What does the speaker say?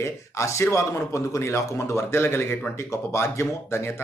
ఆశీర్వాదమును పొందుకుని లోకమందు వర్ధిల్లగలిగేటువంటి గొప్ప భాగ్యము, ధన్యత.